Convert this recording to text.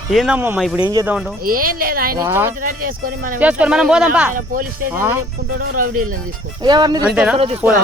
ఏందమ్మమ్మ ఇప్పుడు ఏం చేద్దాం అంటావు? ఏం లేదు, ఆయన ఇష్టం వచ్చినట్టు చేసుకొని మనం చేసుకొని మనం పోదాంపా. ఆయన పోలీస్ స్టేషన్ చెప్పుకుంటాడు, రౌడీలను తీసుకుంటాడు. అంతేనా? ఎవరిని తీసుకొస్తారో తీసుకో. పోదాం.